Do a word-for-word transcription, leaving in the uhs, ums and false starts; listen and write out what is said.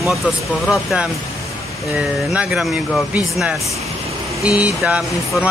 Moto z powrotem, yy, nagram jego biznes i dam informację.